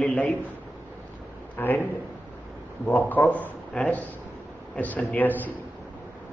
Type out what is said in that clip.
Life and walk off as a sannyasi.